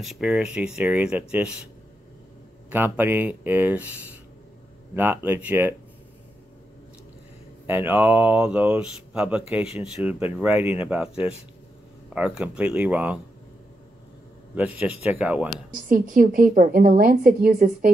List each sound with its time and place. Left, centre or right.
0.0 s speech: centre
2.7 s speech: centre
4.9 s speech: centre
7.6 s speech: centre
14.5 s speech: centre
15.7 s a woman's voice: right